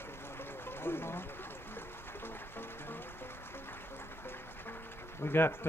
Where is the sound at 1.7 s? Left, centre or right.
Left.